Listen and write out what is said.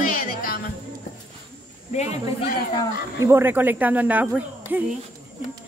De cama. Bien espesita estaba. Y vos recolectando andabas, pues. Sí.